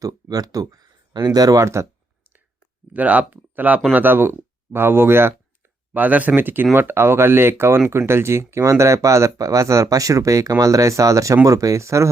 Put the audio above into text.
घटतो आणि दर वाढतात. चला आपण आता भाव बघूया. बाजार समिती किनवट, आवक आलेली 51 क्विंटलची. किमान दर आहे 5500 रुपये, कमाल दर आहे 6100 रुपये. सर्व.